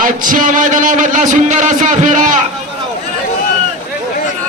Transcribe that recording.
आजच्या मैदानामधला सुंदर असा फेरा.